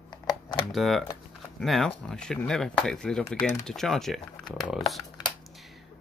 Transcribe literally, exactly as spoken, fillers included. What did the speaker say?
And uh, now I should never have to take the lid off again to charge it, because